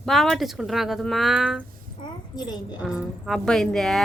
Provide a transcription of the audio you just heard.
బాగా పట్టించుకుంటున్నావు కదమ్మా. అబ్బాయిందే.